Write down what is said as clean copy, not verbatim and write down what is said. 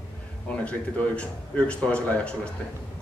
Onneksi riitti tuo yksi toisella jaksolla sitten.